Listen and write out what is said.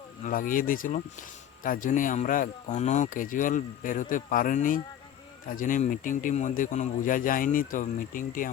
লাগিয়ে দিয়েছিল। তার জন্যে আমরা কোনো ক্যাজুয়াল বেরোতে পারিনি। তার জন্যে মিটিংটির মধ্যে কোনো বোঝা যায়নি। তো মিটিংটি।